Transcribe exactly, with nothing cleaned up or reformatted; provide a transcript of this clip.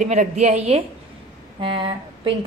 में रख दिया है ये पिंक।